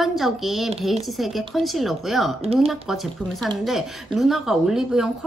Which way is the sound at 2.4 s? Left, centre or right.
Centre.